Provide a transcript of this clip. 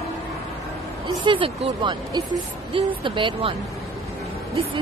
This is a good one. This is the best one. This.